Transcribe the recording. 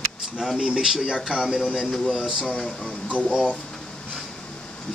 Know what I mean? Make sure y'all comment on that new song, Go Off. You